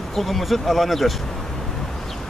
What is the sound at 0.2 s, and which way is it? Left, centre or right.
Speech, centre.